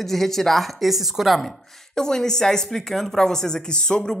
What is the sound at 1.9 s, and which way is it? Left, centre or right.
A woman's voice, centre.